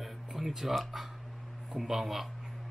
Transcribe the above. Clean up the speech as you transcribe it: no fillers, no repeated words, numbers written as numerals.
こんにちは。こんばんは。